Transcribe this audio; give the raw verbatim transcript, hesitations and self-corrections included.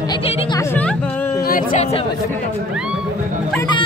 এই যে এদিকে আসো। আচ্ছা আচ্ছা, বুঝতে পেরেছি।